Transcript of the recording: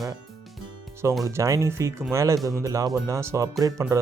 So உங்களுக்கு joining ஃபீக்கு மேலே இது வந்து லாபம் தான். ஸோ அப்கிரேட் பண்ணுறது.